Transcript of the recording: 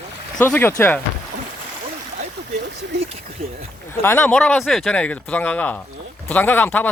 선수 교체. 오늘 바이크 배 없으니까 그래. 아, 나 몰아봤어요. 전에 이거 부산 가가. 부산 가가 한번 타봤.